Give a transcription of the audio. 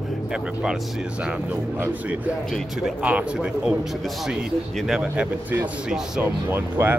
Everybody says I know I see J to the R to the O to the C. You never ever did see someone quite.